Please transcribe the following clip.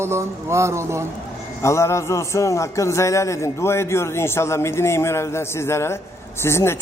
Olun, var olun. Allah razı olsun. Hakkınızı helal edin. Dua ediyoruz inşallah Medine-i Münevvere'den sizlere. Sizin de.